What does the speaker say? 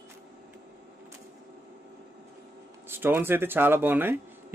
Stones అయితే చాలా బాగున్నాయి.